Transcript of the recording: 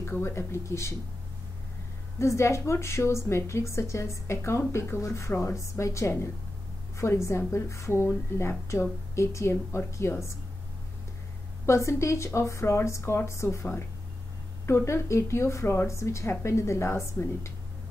Takeover application. This dashboard shows metrics such as account takeover frauds by channel, for example, phone, laptop, ATM or kiosk. Percentage of frauds caught so far. Total ATO frauds which happened in the last minute.